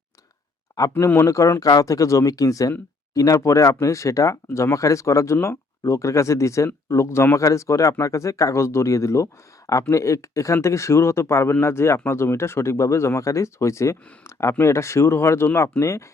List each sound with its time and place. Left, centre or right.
0.9 s speech: left
1.3 s speech: left